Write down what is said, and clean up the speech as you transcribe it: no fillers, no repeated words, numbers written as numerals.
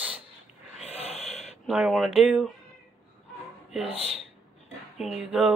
Now you want to do is you go.